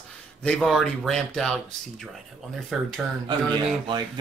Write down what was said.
They've already ramped out Siege Rhino on their third turn. You know what I mean? Like,